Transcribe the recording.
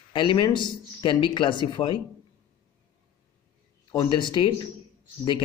Elements can be classified on their state. They